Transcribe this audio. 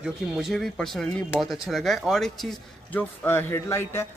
जो कि मुझे भी पर्सनली बहुत अच्छा लगा है। और एक चीज़ जो हेडलाइट है।